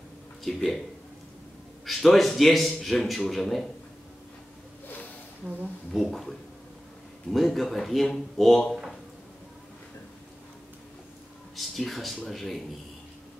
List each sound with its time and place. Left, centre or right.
0.4 s speech: centre
1.9 s a man's voice: centre
5.9 s a man's voice: centre
7.3 s a man's voice: centre
11.5 s a sound: centre
12.3 s a man's voice: centre